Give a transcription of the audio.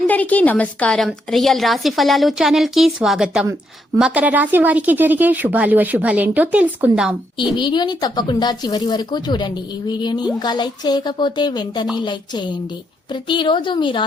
అందరికీ నమస్కారం. రియల్ రాశి ఫలాలు ఛానల్ కి స్వాగతం. మకర రాశి వారికి జరిగే శుభాలు అశుభాలేంటో తెలుసుకుందాం. ఈ వీడియోని తప్పకుండా చివరి వరకు చూడండి. ఈ వీడియోని ఇంకా లైక్ చేయకపోతే వెంటనే లైక్ చేయండి. ప్రతిరోజు మీ